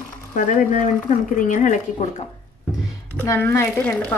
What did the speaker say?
പത വരുന്നതിന് വേണ്ടിയിട്ട് നമുക്കിതിങ്ങനെ ഇളക്കി കൊടുക്കാം. നന്നായിട്ട് രണ്ട്.